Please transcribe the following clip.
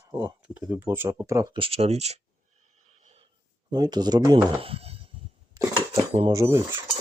O, tutaj by było trzeba poprawkę szczelić. No i to zrobimy. Tak nie może być.